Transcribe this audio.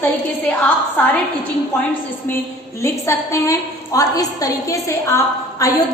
तरीके से आप सारे टीचिंग पॉइंट्स इसमें लिख सकते हैं और इस तरीके से आप अयोध्या।